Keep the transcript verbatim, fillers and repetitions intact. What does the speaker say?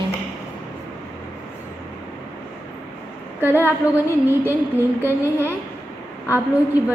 Colour आप लोगों ने neat and clean करने हैं। आप लोगों की।